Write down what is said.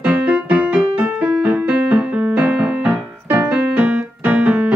(no speech)